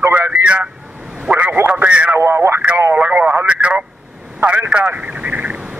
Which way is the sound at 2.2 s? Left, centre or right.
Right.